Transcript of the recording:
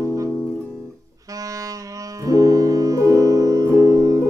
(no speech)